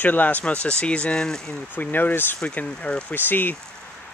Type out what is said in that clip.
Should last most of the season, and if we notice we can, or if we see